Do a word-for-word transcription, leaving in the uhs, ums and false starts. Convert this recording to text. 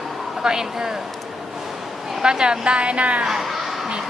แล้วก็ enter ก็จะได้หน้านี้